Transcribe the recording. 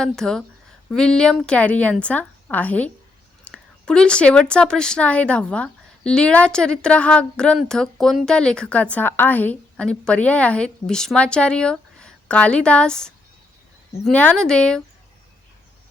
ग्रंथ William carry यांचा आहे. पुढील शेवटचा प्रश्न आहे 10वा, लीळाचरित्र हा ग्रंथ कोणत्या लेखकाचा आहे? आणि पर्याय आहेत भीष्माचार्य, कालिदास, ज्ञानदेव.